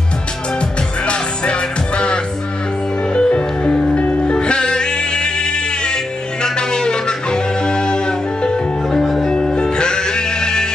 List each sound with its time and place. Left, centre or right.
0.6 s music: left
9.0 s music: centre
9.3 s music: centre